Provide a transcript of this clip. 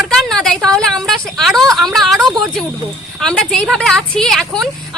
সরকার না দেয় তাহলে আমরা আরো গর্জে উঠবো। আমরা যেইভাবে আছি এখন।